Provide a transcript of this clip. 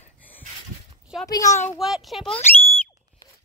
Jumping on a wet trampoline.